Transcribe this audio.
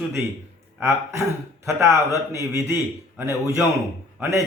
સુધી આ થતા આ વ્રતની વિધિ અને ઉજવણું અને.